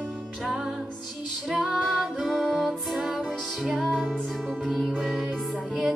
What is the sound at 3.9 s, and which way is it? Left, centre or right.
Music, centre.